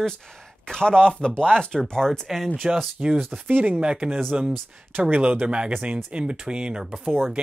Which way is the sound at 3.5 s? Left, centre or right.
Right.